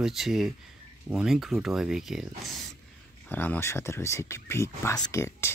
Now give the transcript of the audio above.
রয়েছে অনেকগুলো toy vehicles, আর আমার সাথে রয়েছে একটি বিগ বাস্কেট।